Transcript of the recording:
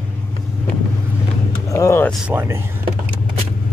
Oh, it's slimy.